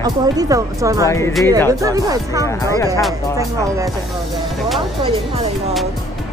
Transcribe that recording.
我貴啲就再慢條啲嚟，咁即係呢個係差唔多嘅，呢個差唔多啦。正路嘅，正路嘅。好啦，再影下你個。